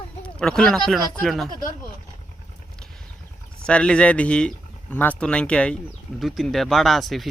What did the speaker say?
ওটা খুলো না, খুলো না, খুলো না। চারিলি যাই দেখি মাছ তো নাই, দুই তিনটা বাড়া আছে।